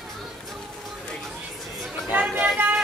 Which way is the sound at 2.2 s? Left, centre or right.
Centre.